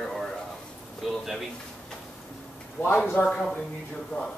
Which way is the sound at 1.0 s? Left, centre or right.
Centre.